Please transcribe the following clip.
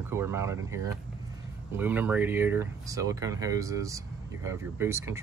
Cooler mounted in here, aluminum radiator, silicone hoses. You have your boost control.